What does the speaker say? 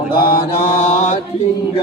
ആറ്റിങ്ക.